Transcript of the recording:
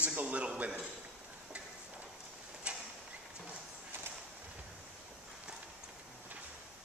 Musical Little Women.